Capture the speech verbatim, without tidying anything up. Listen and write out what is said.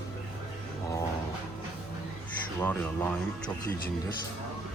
Aa, şu var ya, lime çok iyi cindir.